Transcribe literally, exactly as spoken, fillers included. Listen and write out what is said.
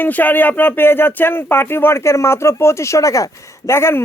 শাড়ি আপনারা পেয়ে যাচ্ছেন পার্টি ওয়ার্কের মাত্র পঁচিশশো টাকা। দেখেন।